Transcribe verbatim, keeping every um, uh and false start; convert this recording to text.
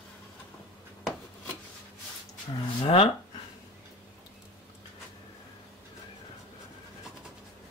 Voilà.